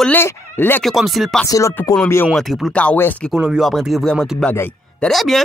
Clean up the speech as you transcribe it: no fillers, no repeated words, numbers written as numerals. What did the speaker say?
Lè ke kòmsi l pase lòd pou Kolonbyen yo antre, pou l ka wè èske Kolonbyen yo ap antre vrèman tout bagay. Tande byen.